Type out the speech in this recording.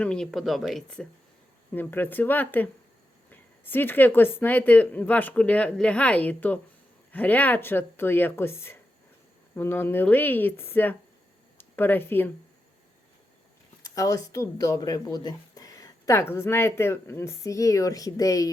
Мені подобається ним працювати. Свічка якось, знаєте, важко лягає, то гаряча, то якось воно не лиється, парафін. А ось тут добре буде. Так, ви знаєте, з цією орхідеєю.